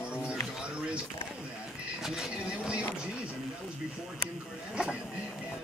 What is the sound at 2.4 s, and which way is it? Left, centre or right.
Speech, centre.